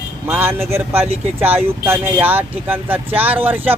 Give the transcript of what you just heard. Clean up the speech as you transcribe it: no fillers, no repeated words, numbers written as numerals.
महानगरपालिकेच्या आयुक्ताने या ठिकाणचा 4 वर्षा.